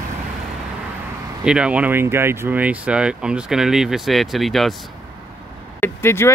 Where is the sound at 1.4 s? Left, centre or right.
Centre.